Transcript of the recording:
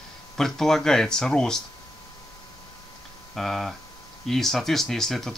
Предполагается рост. И, соответственно, если этот